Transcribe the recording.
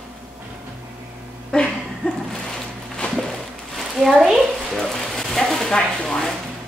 Really? Yep. That's not the garnish you wanted.